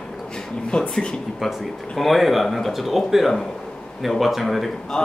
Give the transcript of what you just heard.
一発芸。一発芸って。この映画なんかちょっとオペラのね、おばちゃんが出てくるんですけど。